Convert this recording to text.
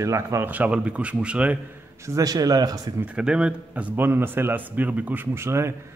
שאלה כבר עכשיו על ביקוש מושרה, שזו שאלה יחסית מתקדמת, אז בואו ננסה להסביר ביקוש מושרה.